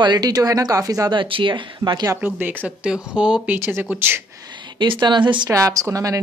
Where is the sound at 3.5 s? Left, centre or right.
Right.